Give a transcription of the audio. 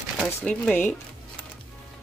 I sleep late.